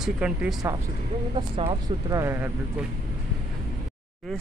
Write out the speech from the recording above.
अच्छी कंट्री, साफ़ सुथरा, मतलब साफ़ सुथरा है यार बिल्कुल।